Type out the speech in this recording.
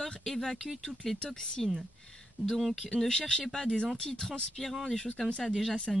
Évacue toutes les toxines. Donc ne cherchez pas des antitranspirants, des choses comme ça, déjà ça